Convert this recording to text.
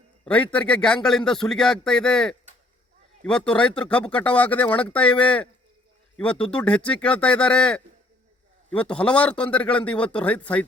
ರೈತರಿಗೆ ಗ್ಯಾಂಗ್ಗಳಿಂದ ಸುಲಿಗೆ ಆಗ್ತಾ ಇದೆ. ಇವತ್ತು ರೈತರು ಕಬ್ಬು ಕಟಾವಾಗದೆ ಒಣಗ್ತಾ ಇವೆ. ಇವತ್ತು ದುಡ್ಡು ಹೆಚ್ಚಿಗೆ ಕೇಳ್ತಾ ಇದ್ದಾರೆ. ಇವತ್ತು ಹಲವಾರು ತೊಂದರೆಗಳಿಂದ ಇವತ್ತು ರೈತ ಸಾಯ್ತಾ.